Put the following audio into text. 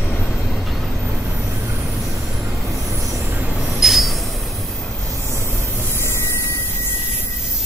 (no speech)